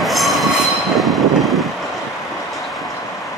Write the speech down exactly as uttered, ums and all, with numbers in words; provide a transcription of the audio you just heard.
(no speech)